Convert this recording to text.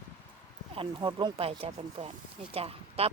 อันหดลงไปจ้ะเพื่อนๆนี่จ้ะกลับ